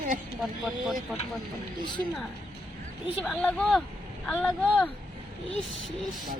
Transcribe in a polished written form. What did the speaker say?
পট পট পট পট পট পট। পিসিমা, পিসিমা, আল্লাহ গো, আল্লাহ গো, ইস ইস।